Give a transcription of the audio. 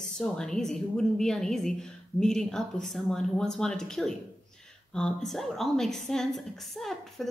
So uneasy. Who wouldn't be uneasy meeting up with someone who once wanted to kill you? And so that would all make sense, except for the